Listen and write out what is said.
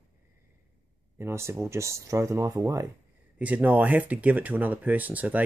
And I said, well, just throw the knife away. He said, no, I have to give it to another person so they